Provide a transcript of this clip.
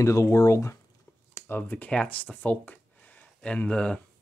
Into the world of the cats, the folk, and the